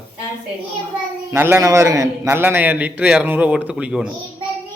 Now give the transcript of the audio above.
சரி. நல்லெண்ணெய் பாருங்க, நல்லெண்ணெய் லிட்டரு 200 ரூவா கொடுத்து குளிக்கணும்.